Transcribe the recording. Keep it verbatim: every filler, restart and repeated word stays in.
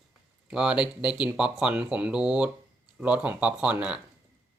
ก็ได้ได้กินป๊อปคอร์นผมรู้รสของป๊อปคอร์นอะ